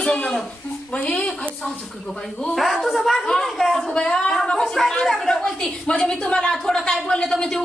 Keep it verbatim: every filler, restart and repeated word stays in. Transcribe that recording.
बाई, काय साजूक गं बाई हो. हा, तुझं भागलं नाही काय अजून? अगं बाया, मगाशी हा, भूक काय मला तुझ्याकडं? बोलती म्हणजे मी तुम्हाला थोडं काय बोलले तर मग ते.